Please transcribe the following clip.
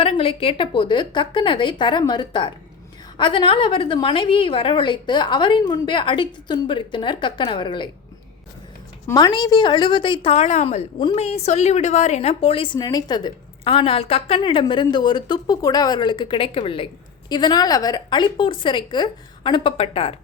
விவரங்களை கேட்டபோது கக்கன் அதை தர மறுத்தார். அதனால் அவரது மனைவியை வரவழைத்து அவரின் முன்பே அடித்து துன்புறுத்தினர் கக்கன் அவர்களை. மனைவி அழுவதை தாழாமல் உண்மையை சொல்லிவிடுவார் என போலீஸ் நினைத்தது. ஆனால் கக்கனிடமிருந்து ஒரு துப்பு கூட அவர்களுக்கு கிடைக்கவில்லை. இதனால் அவர் அலிப்பூர் சிறைக்கு அனுப்பப்பட்டார்.